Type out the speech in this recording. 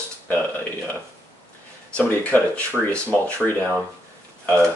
Somebody had cut a tree, a small tree down.